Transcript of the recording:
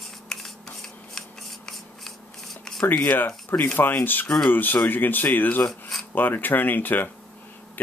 Pretty fine screws, so as you can see, there's a lot of turning to get.